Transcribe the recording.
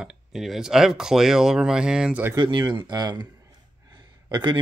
Anyways, I have clay all over my hands. I couldn't even